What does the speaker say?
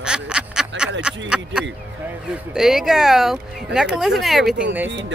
I got a GED. There you go. You're not gonna listen to everything they say.